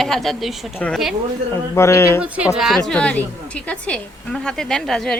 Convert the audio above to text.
6200 টাকা। একবারে এটা হচ্ছে অস্থির একটা design। রাজওয়ারি, ঠিক আছে? আমার হাতে দেন রাজওয়ারি।